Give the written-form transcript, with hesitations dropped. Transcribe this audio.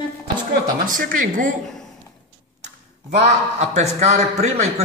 Ascolta, ma se Pingu va a pescare prima in